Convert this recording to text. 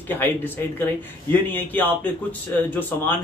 की height decide करें। ये नहीं है कि आपने कुछ जो सामान।